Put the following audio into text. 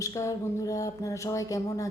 নমস্কার বন্ধুরা, আপনারা সবাই কেমন আছেন?